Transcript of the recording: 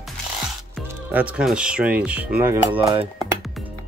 That's kind of strange, I'm not gonna lie.